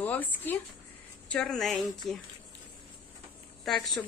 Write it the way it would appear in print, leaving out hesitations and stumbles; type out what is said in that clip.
Ловські, чорненькі. Так що.